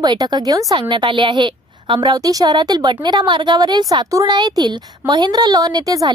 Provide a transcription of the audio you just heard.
बैठका घेऊन सांगण्यात आले आहे. अमरावती शहरातील बडनेरा मार्गावरील सातुर्णा येथील महेंद्र लॉन येथे झालेल्या.